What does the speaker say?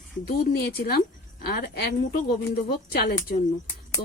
দুধ নিয়েছিলাম আর এক মুঠো গোবিন্দভোগ চালের জন্য। তো।